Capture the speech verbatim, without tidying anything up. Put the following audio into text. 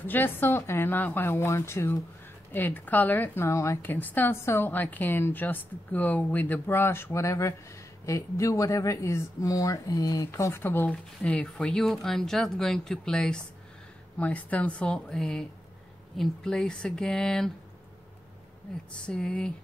Gesso, and now I want to add color. Now I can stencil, I can just go with the brush, whatever, uh, do whatever is more uh, comfortable uh, for you. I'm just going to place my stencil uh, in place again. Let's see.